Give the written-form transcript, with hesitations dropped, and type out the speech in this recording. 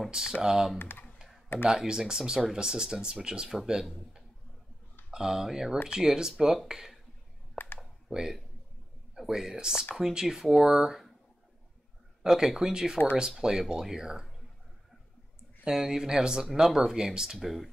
I'm not using some sort of assistance, which is forbidden. Yeah, rook g8 is book. Wait, wait, is queen g4? Okay, queen g4 is playable here. And it even has a number of games to boot.